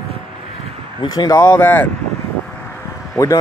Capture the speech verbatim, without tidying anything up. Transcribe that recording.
We cleaned all that. We're done.